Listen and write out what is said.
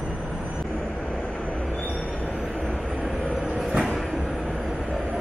(no speech)